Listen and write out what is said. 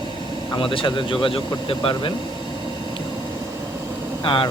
আমাদের সাথে যোগাযোগ করতে পারবেন। আর